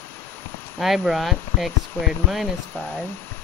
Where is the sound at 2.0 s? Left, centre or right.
Left.